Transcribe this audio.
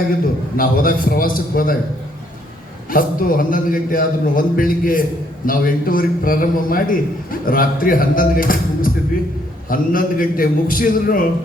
ಆಗಿದ್ದು. ನಾವು ಹೋದಾಗ, ಪ್ರವಾಸಕ್ಕೆ ಹೋದಾಗ 10-11 ಗಂಟೆ ಆದ್ರೂ ಒಂದು ಬೆಳಿಗ್ಗೆ ನಾವು 8:30ಗೆ ಪ್ರಾರಂಭ ಮಾಡಿ ರಾತ್ರಿ 11 ಗಂಟೆಗೆ ಮುಗಿಸ್ತಿದ್ವಿ. 11 ಗಂಟೆ ಮುಗಿಸಿದ್ರು.